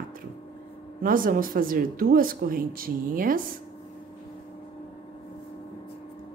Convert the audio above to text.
Nós vamos fazer duas correntinhas.